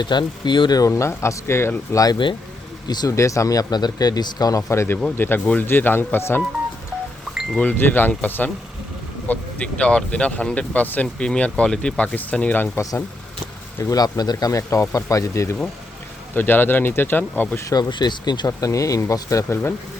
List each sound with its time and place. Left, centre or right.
0.0 s speech: left
0.8 s speech: left
2.8 s speech: left
3.2 s speech: left
4.7 s speech: left
7.6 s speech: left
12.7 s speech: left
13.9 s speech: left
16.3 s speech: left
17.7 s speech: left
18.4 s speech: left